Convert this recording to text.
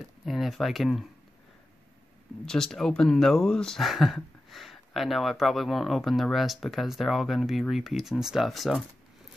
And if I can just open those, I know I probably won't open the rest because they're all going to be repeats and stuff. So.